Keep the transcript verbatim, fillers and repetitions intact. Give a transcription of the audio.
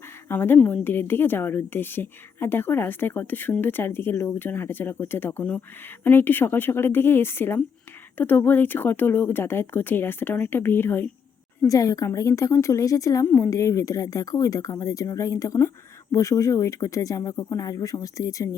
আমাদের মন্দিরের দিকে যাওয়ার উদ্দেশ্যে। আর দেখো রাস্তায় কত সুন্দর চারিদিকে লোকজন হাঁটাচলা করছে। তখনও মানে একটু সকাল সকালের দিকে এসেছিলাম, তো তবুও দেখছি কত লোক যাতায়াত করছে। এই রাস্তাটা অনেকটা ভিড় হয়। যাই হোক, আমরা কিন্তু এখন চলে এসেছিলাম মন্দিরের ভেতরে। আর দেখো ওই দেখো আমাদের জন্য ওরা কিন্তু এখনও বসে বসে ওয়েট করছে যে আমরা কখন আসবো সমস্ত কিছু নিয়ে।